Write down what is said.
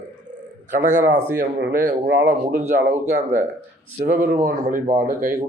கடகராசி என்பவர்களே, உங்களால் முடிஞ்ச அளவுக்கு அந்த சிவபெருமான் வழிபாடு கை.